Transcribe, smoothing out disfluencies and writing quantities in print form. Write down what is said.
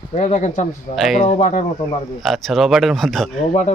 এই দেখেন চামচা, ও বাটার মতো মারবে। আচ্ছা, রবার্টের মতো। ও বাটার।